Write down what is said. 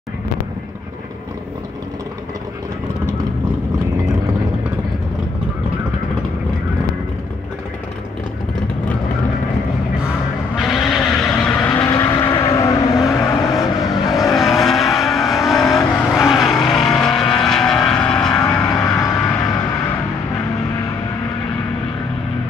(no speech)